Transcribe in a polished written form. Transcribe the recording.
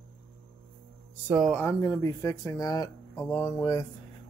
So I'm going to be fixing that along with